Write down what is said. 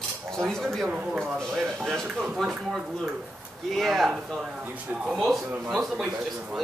So he's gonna be able to hold a lot of weight. Yeah, I should put a bunch more glue. Yeah. You should. Well, most of the weight's just glue.